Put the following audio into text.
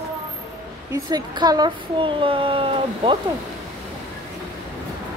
It's a colorful bottle.